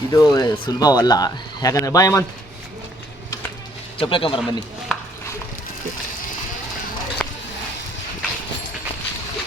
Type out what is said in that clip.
ಇದು ಸುಲಭವಲ್ಲ, ಯಾಕಂದರೆ ಬಾಯ್ ಹೇಮಂತ್, ಚಪ್ಪಲಿ ಕಂಬರ ಬನ್ನಿ.